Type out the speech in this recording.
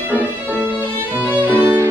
(no speech)